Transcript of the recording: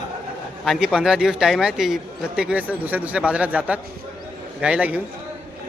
आणखी 15 दिवस टाईम आहे. ते प्रत्येक वेळेस दुसऱ्या दुसऱ्या बाजारात जातात गाईला घेऊन.